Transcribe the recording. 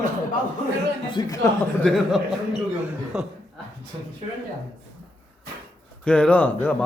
이 새끼야, 내가. 창조 경제. 출연료 아니었어? 그게 아니라 내가.